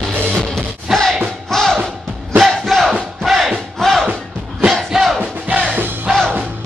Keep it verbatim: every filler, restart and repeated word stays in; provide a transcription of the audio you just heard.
Hey, ho, let's go! Hey, ho, let's go! Hey, ho!